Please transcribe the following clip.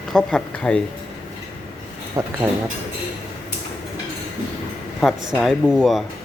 ข้าวผัดไข่ ผัดไข่ครับ ผัดสายบัว